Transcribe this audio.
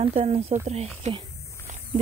Antes de nosotros es que.